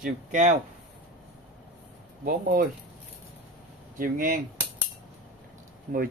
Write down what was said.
Chiều cao 40, chiều ngang.